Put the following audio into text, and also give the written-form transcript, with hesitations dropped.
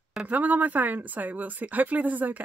I'm filming on my phone, so we'll see. Hopefully this is okay.